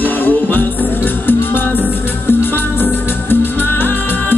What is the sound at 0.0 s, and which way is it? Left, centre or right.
Music, left.